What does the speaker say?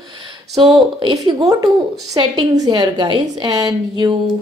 So if you go to settings here guys, and you